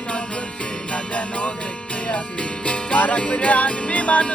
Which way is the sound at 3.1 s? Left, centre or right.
Left.